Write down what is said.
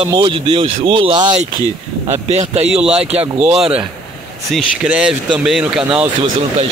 Amor de Deus, o like, aperta aí o like agora. Se inscreve também no canal se você não está.